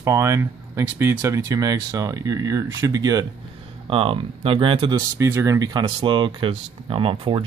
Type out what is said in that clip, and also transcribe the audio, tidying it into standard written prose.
Fine. Link speed 72 megs, so you should be good. Now, granted, the speeds are going to be kind of slow because I'm on 4G.